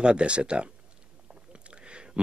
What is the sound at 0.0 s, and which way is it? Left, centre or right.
Speech, right.